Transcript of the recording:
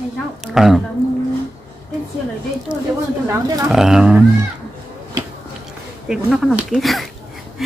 À. Thì cũng nó có nồng kít.